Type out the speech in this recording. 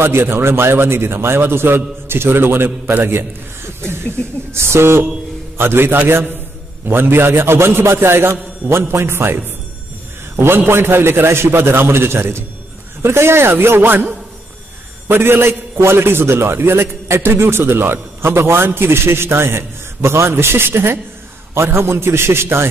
दिया था, उन्होंने मायावाद नहीं दिया था। मायावाद उसके बाद छिछोरे लोगों ने पैदा किया। सो अद्वैत आ गया, वन भी आ गया। अब वन की बात क्या आएगा? 1.5। 1.5 लेकर आए श्रीपाद रामानुजाचार्य जी। उन्होंने कहा, yeah, we are one, but we are like qualities of the Lord, we are like attributes of the Lord. हम भगवान की विशेषताएं हैं, भगवान विशिष्ट हैं और हम उनकी विशेषताएं।